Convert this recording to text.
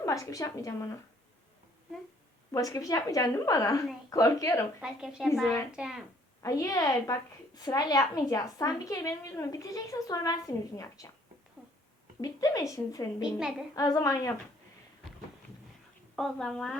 Başka bir şey yapmayacağım bana. Ne? Başka bir şey yapmayacaksın değil mi bana? Ne? Korkuyorum. Başka bir şey Yüzüme. yapacağım. Hayır bak, sırayla yapmayacağız. Sen bir kere benim yüzümü bitireceksin, sonra ben senin yüzünü yapacağım. Bitti mi şimdi senin benim? Bitmedi. O zaman yap. O zaman.